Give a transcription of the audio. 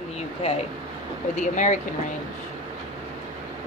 The UK, or the American range.